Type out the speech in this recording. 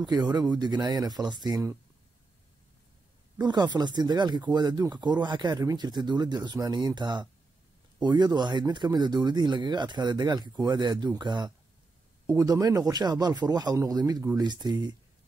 Dhulkay horeba u degnaayeen ee Falastiin. Dhulka Falastiin dagaalkii koowaad adduunka kahor waxaa ka arrimin jirtay dowladdii Cusmaaniyiinta, oo iyadu ahayd mid ka mid a dowladihii lagaga adkaaday dagaalkii koowaad ee adduunka. Ugu dambeynna qorshaha Balfour waxa uu noqday mid guulaystay.